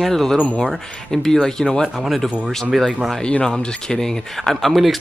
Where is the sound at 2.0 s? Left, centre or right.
Centre.